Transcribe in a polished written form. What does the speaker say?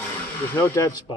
There's no dead spot.